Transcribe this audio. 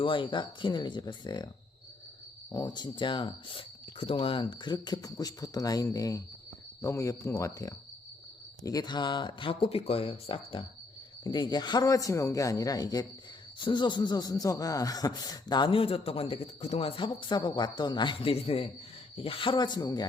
이 아이가 퀸 엘리자베스예요. 진짜 그동안 그렇게 품고 싶었던 아이인데 너무 예쁜 것 같아요. 이게 다 꽃필 거예요. 싹 다. 근데 이게 하루아침에 온 게 아니라 이게 순서가 나뉘어졌던 건데 그동안 사복사복 왔던 아이들인데 이게 하루아침에 온 게